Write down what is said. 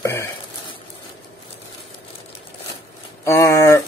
are